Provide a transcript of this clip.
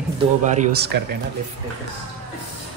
दो बार यूज़ कर रहे हैं ना लिफ्ट।